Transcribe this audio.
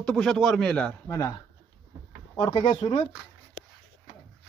Bo'shatib yubormanglar. Mana. Orqaga surib.